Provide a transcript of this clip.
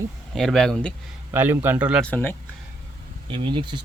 Air bag ఉంది, volume controllers ఉన్నాయి. ఈ మ్యూజిక్ సిస్టమ్.